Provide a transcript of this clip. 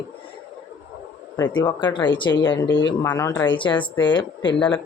ప్రతి ఒక్కరు ట్రై చేయండి. మనం ట్రై చేస్తే పిల్లలకు.